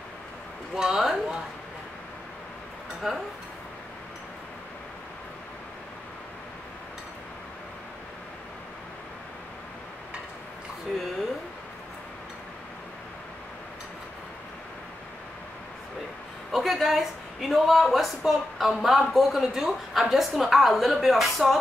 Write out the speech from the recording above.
One. One. Two. Three. Okay guys, you know what? What Super Mom Gold gonna do? I'm just gonna add a little bit of salt.